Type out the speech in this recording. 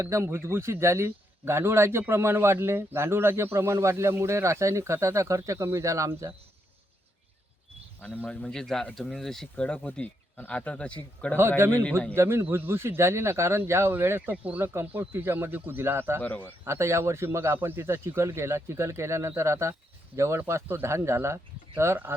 एकदम भुसभुशीत झाली. गांडुळाचे प्रमाण वाढले. गांडुळाचे प्रमाण वाढल्यामुळे रासायनिक खताचा खर्च कमी झाला आमचा. आणि म्हणजे जमीन जशी कडक होती आणि आता तशी कडक हो, जमीन राहिलेली नाहीये. जमीन भुसभुशीत झाली ना, कारण ज्या वेळेस तो पूर्ण कंपोस्ट तिच्यामध्ये कुजला आता. आता यावर्षी मग आपण तिचा चिखल केला. चिखल केल्यानंतर आता जवळपास तो धान झाला तर.